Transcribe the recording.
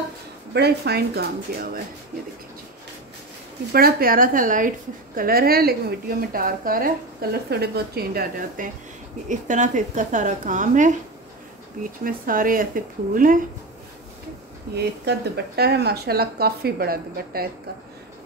बड़ा ही फाइन काम किया हुआ है। ये देखिए जी, ये बड़ा प्यारा सा लाइट कलर है, लेकिन वीडियो में डार्क आ रहा है, कलर थोड़े बहुत चेंज आ जाते हैं। ये इस तरह से इसका सारा काम है, बीच में सारे ऐसे फूल हैं। ये इसका दुपट्टा है, माशाल्लाह काफ़ी बड़ा दुपट्टा है इसका।